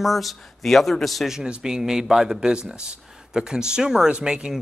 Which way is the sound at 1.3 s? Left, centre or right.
Centre.